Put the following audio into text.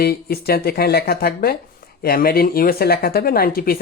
Strength এখানে লেখা থাকবে, made in USA লেখা থাকবে, 90 পিস।